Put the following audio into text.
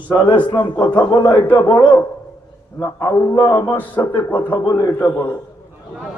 মুসা আলাইহিস সালাম কথা বলা এটা বড়, না আল্লাহ আমার সাথে কথা বলে এটা বড়?